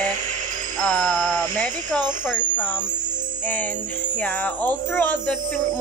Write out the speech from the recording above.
Medical for some, and yeah, all throughout the